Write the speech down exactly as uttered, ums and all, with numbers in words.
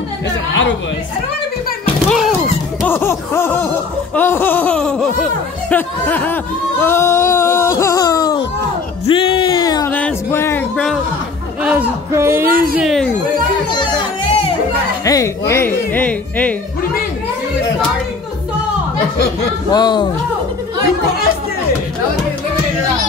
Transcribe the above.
There's a lot of us. I don't want to be by myself. Oh! Oh! Oh! Oh! Oh! Damn, that's whack, bro. That's crazy. Hey, hey, hey, hey. What do you mean? You were starting the song. Whoa. You paused it. That was the eliminator.